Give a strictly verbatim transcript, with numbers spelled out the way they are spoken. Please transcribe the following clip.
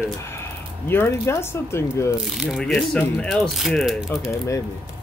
You already got something good. You're Can we get something else good? Okay, maybe.